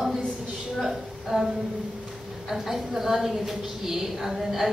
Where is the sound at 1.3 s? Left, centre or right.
Centre.